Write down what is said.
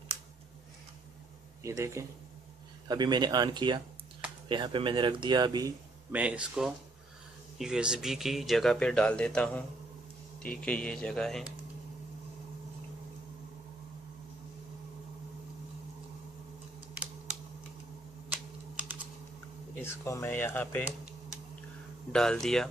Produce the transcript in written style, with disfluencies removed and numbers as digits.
ये देखें, अभी मैंने ऑन किया, यहाँ पे मैंने रख दिया। अभी मैं इसको USB की जगह पे डाल देता हूँ। ठीक है, ये जगह है। इसको मैं यहाँ पे डाल दिया।